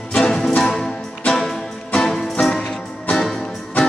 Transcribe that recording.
(no speech)